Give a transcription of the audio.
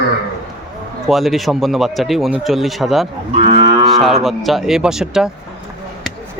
Quality সম্পন্ন বাচ্চাটি 39,000, ষাঁড় বাচ্চা। এই পাশেরটা?